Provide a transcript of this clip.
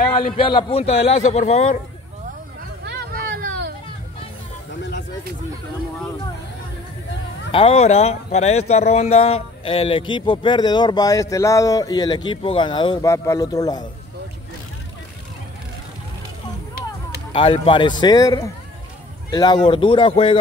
Vayan a limpiar la punta del lazo, por favor. Dame el lazo este si está mojado. Ahora, para esta ronda, el equipo perdedor va a este lado y el equipo ganador va para el otro lado. Al parecer, la gordura juega.